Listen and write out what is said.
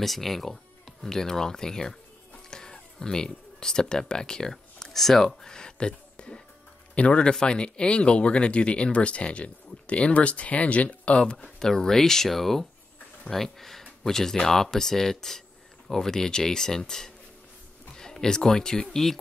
Missing angle. I'm doing the wrong thing here. Let me step that back here. So in order to find the angle, we're going to do the inverse tangent. The inverse tangent of the ratio, right, which is the opposite over the adjacent, is going to